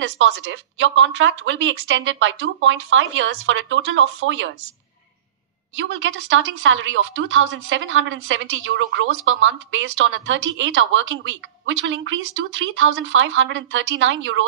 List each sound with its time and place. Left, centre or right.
0.0 s speech: right
5.8 s speech: right